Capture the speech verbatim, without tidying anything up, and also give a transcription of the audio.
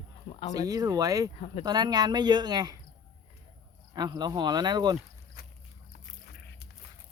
เอามา สีสวย ตอนนั้นงานไม่เยอะไง เอาเราห่อแล้วนะทุกคน